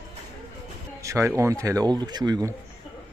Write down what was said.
Çay 10 TL, oldukça uygun.